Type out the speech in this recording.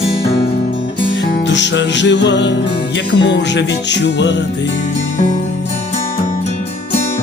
Душа жива, як може відчувати.